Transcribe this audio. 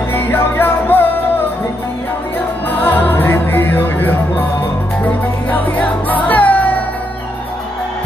يا يما.